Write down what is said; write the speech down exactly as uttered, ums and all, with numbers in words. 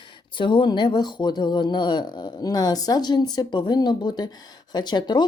Цього не виходило. На, на саджанці повинно бути хоча трошки.